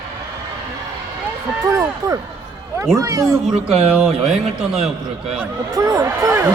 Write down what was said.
All For You, All For You. All For You 부를까요? 여행을 떠나요 부를까요? All For You, All For You.